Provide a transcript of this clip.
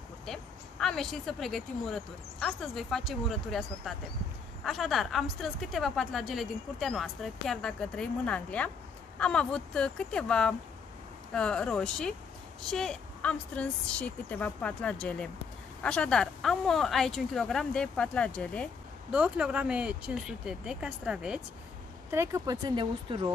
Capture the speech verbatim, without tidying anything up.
Curte, am ieșit să pregătim murături. Astăzi voi face murături asortate. Așadar, am strâns câteva patlagele din curtea noastră, chiar dacă trăim în Anglia. Am avut câteva uh, roșii și am strâns și câteva patlagele. Așadar, am aici un kilogram de patlagele, două kilograme cinci sute de castraveți, trei căpățâni de usturoi,